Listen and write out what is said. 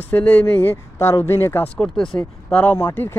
ছেলে মেয়ে তার অধীনে কাজ করতেছে, তারাও মাটির।